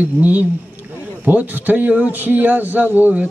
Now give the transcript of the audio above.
Дни. Пот в три ручья заловят.